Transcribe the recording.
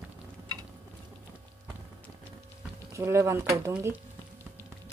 चूल्हे बंद कर दूंगी।